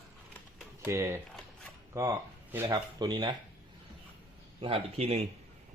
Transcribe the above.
โอเค ก็นี่นะครับตัวนี้นะ รหัสอีกทีหนึ่ง